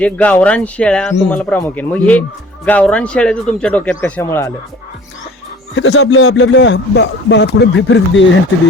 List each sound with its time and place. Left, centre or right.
0.0 s a man's voice: centre
5.7 s speech: left